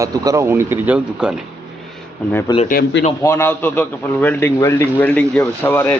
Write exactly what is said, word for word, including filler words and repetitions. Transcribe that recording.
તું કરો, હું નીકળી જાઉં દુકાને. અને પેલો ટેમ્પીનો ફોન આવતો હતો કે પેલું welding, welding, welding જે સવારે.